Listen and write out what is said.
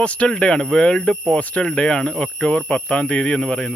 Postal day ആണ്, world postal day ആണ് October 10-ാം തീയതി എന്ന് പറയുന്നത്.